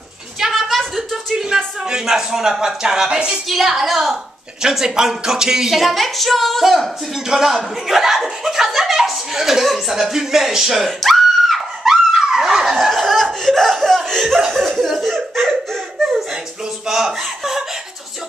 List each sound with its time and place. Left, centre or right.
0.6 s a sound: centre
0.9 s a sound: centre
1.9 s a woman's voice: centre
3.4 s a woman's voice: centre
4.6 s a woman's voice: centre
7.2 s a woman's voice: centre
10.9 s screaming: centre
11.9 s snicker: centre
14.5 s laughter: centre
16.8 s chuckle: centre